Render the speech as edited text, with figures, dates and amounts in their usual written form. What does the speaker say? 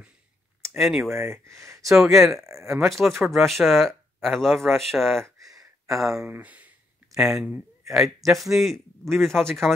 Anyway, so again, much love toward Russia. I love Russia. And I definitely leave your thoughts and comments.